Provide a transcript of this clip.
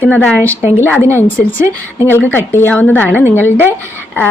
ക്കുന്നതാണ് ഇഷ്ടമെങ്കിൽ അതിനനുസരിച്ച് നിങ്ങൾക്ക് കട്ട് ചെയ്യാവുന്നതാണ്. നിങ്ങളുടെ